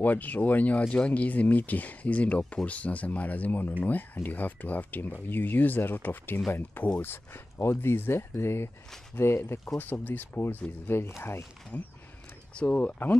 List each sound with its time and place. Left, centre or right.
0.0 s speech: left
9.8 s speech: left
10.9 s speech: left
11.7 s speech: left